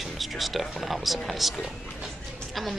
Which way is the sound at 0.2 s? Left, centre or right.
Centre.